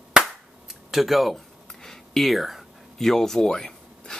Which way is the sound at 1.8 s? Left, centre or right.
Centre.